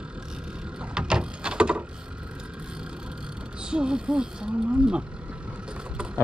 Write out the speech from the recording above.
Super, tama na.